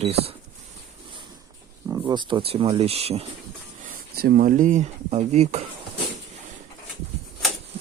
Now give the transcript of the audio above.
Ріс. Ну, 200 ці малі ще. Ці малі, а вік.